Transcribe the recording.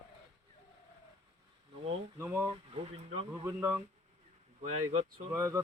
নমো নমো ভূপিণ্ডং ভূপিণ্ডং গয়াই গচ্ছ। গয়।